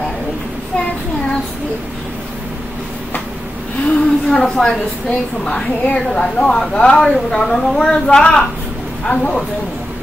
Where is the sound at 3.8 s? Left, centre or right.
Centre.